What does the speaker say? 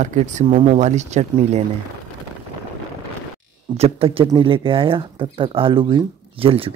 Market से मोमो वाली चटनी लेने। जब तक चटनी लेके आया तब तक आलू भी जल चुके।